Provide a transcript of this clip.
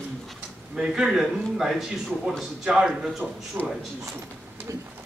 每个人来计数，或者是家人的总数来计数。